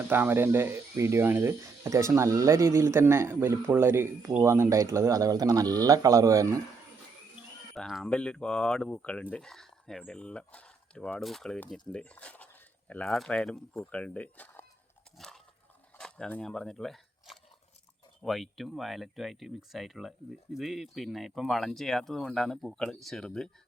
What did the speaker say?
താമരേന്റെ video ആണിത്. അത്യാവശ്യം നല്ല രീതിയിൽ തന്നെ വലിപ്പമുള്ളൊരു പൂവാണ് ഉണ്ടായിട്ടുള്ളത്. അതേപോലെ തന്നെ നല്ല കളറുമായിരുന്നു. ആമ്പലിൽ ഒരുപാട് പൂക്കളുണ്ട്. എവിടെയെല്ലാം ഒരുപാട് പൂക്കൾ വിരിഞ്ഞിട്ടുണ്ട്. എല്ലാ ട്രയലും പൂക്കളുണ്ട്. ഇതാണ് ഞാൻ പറഞ്ഞിട്ടുള്ള വൈറ്റും വയലറ്റുമായിട്ട് മിക്സ് ആയിട്ടുള്ള ഇത്. പിന്നെ ഇപ്പം വളം ചെയ്യാത്തത് കൊണ്ടാണ് പൂക്കൾ ചെറുത്.